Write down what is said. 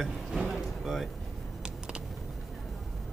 See you later. Bye.